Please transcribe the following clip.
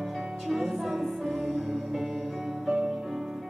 Chúa Giáng sinh.